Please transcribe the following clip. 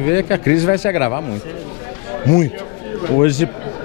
Vê que a crise vai se agravar muito. Muito. Hoje,